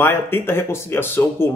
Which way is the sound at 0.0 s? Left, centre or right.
Left.